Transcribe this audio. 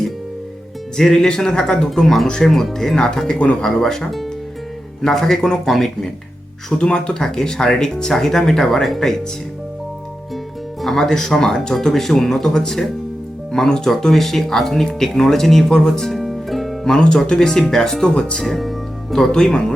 যে রিলেশনে থাকা দুটো মানুষের মধ্যে না থাকে কোনো ভালোবাসা, না থাকে কোনো কমিটমেন্ট, শুধুমাত্র থাকে শারীরিক চাহিদা মেটাবার একটা ইচ্ছে। আমাদের সমাজ যত বেশি উন্নত হচ্ছে, মানুষ যত বেশি আধুনিক টেকনোলজি নির্ভর হচ্ছে, মানুষ যত বেশি ব্যস্ত হচ্ছে, ততই মানুষ।